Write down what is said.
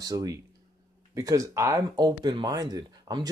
Obsolete. Because I'm open-minded. I'm